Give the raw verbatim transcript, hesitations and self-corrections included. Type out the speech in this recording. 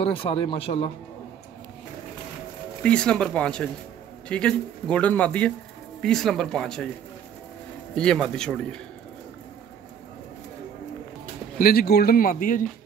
हैं सारे माशाल्लाह। पीस नंबर पाँच है जी, ठीक है जी। गोल्डन मादी है, पीस नंबर पाँच है ये। ये मादी छोड़िए। ले जी, गोल्डन मादी है जी।